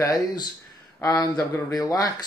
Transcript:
Days, and I'm going to relax.